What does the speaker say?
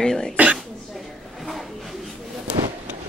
Like.